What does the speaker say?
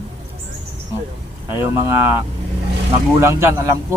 Oh, kayo mga magulang dyan, alam ko.